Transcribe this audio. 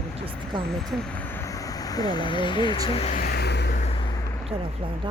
Tabii ki istikametim buralar olduğu için bu taraflardan.